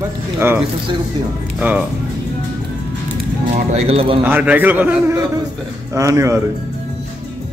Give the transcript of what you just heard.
Business එකකුත් තියෙනවා. ඔව්. මම try කරලා බලන්න. ආ, try කරලා බලන්න. අනිවාර්යයෙන්.